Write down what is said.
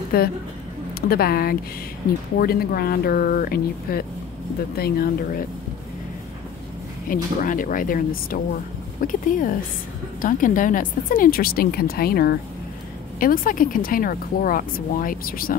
The bag, and you pour it in the grinder, and you put the thing under it, and you grind it right there in the store. Look at this. Dunkin' Donuts. That's an interesting container. It looks like a container of Clorox wipes or something.